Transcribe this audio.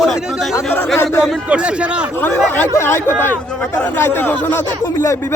Comment করছে। রাইতে ঘোষণা দেয় কুমিল্লা।